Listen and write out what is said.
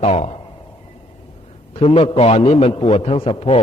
ต่อ คือเมื่อก่อนนี้มันปวดทั้งสะโพ